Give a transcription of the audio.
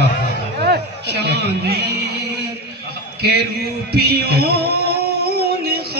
चांदी के रूपियों ने।